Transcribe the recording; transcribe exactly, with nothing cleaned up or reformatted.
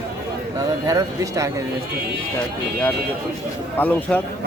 দাদা, ঢেঁড়স বিশ টাকা কেজি বেচতেছি। বিশ টাকা কেজি। আর পালং শাক?